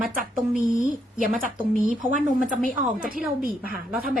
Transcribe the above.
มาจับตรงนี้ อย่ามาจับตรงนี้ เพราะว่านมมันจะไม่ออกจากที่เราบีบอะค่ะเราทำแบบ